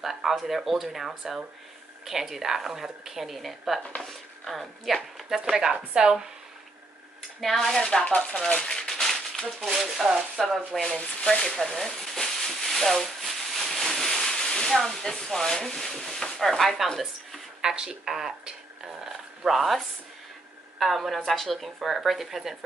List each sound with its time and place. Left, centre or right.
0.0 s a woman's voice: centre
5.4 s a woman's voice: centre
7.6 s speech: centre
8.5 s a sound: left; by 9.7 s centre
10.0 s speech: centre
10.7 s speech: centre
11.2 s a sound: centre
14.9 s speech: centre
17.6 s a woman's voice: centre
19.0 s a sound: centre
20.8 s speech: centre